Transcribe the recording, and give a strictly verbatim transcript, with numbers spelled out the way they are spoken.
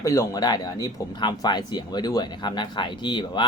ไปลงก็ได้เดี๋ยวอันนี้ผมทำไฟล์เสียงไว้ด้วยนะครับนะใครที่แบบว่า